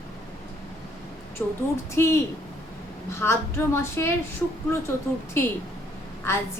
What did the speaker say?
চতুর্থী, ভাদ্র মাসের শুক্ল চতুর্থী। আজ।